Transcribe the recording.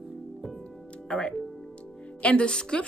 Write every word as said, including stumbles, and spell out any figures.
All right. And the scripture